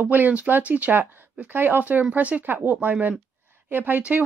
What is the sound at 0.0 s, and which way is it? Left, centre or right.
Speech, right.